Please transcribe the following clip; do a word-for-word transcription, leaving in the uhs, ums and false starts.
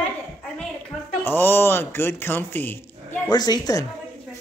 I made a comfy. Oh, a good comfy. Where's Ethan?